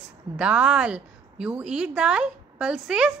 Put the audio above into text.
Dal. You eat dal, pulses?